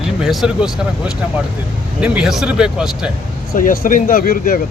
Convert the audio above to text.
ನಿಮ್ಮ ಹೆಸರಿಗೋಸ್ಕರ ಘೋಷಣೆ ಮಾಡ್ತೀರಿ, ನಿಮ್ಗೆ ಹೆಸರು ಬೇಕು ಅಷ್ಟೇ. ಸೊ ಹೆಸರಿಂದ ಅಭಿವೃದ್ಧಿ ಆಗುತ್ತೆ.